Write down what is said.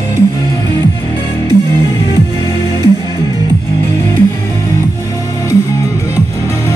(no speech)